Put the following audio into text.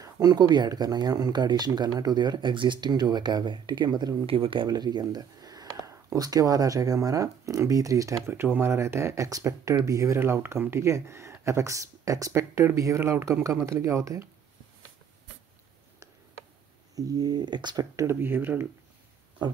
उनको भी ऐड करना या उनका एडिशन करना to their existing जो वोकैब है, ठीक है, मतलब उनकी वोकेबलरी के अंदर। उसके बाद आ जाएगा हमारा B3 step, जो हमारा रहता है expected behavioural outcome, ठीक है। Expected behavioural outcome का मतलब क्या होता है, ये एक्सपेक्टेड बिहेवियरल।